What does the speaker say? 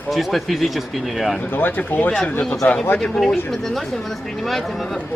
Чисто физически нереально. Давайте по очереди Ребят, мы ничего тогда. Не будем громить, мы заносим, вы нас принимаете, мы выходим.